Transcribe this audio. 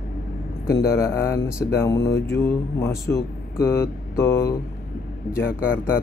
Kendaraan sedang menuju masuk ke tol Jakarta.